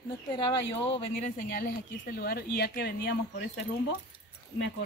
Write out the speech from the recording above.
No esperaba yo venir a enseñarles aquí este lugar y ya que veníamos por este rumbo, me acordé.